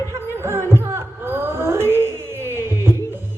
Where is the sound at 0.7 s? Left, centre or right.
Right.